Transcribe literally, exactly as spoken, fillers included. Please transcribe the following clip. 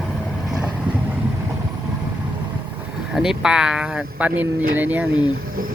อันนี้ปลาปลานินอยู่ในเนี้ยมี